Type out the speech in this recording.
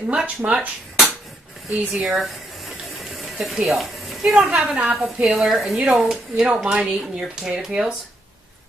Much, much easier to peel. If you don't have an apple peeler and you don't mind eating your potato peels,